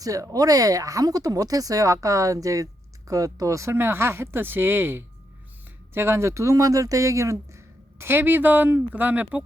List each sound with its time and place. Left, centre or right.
0.0 s speech: right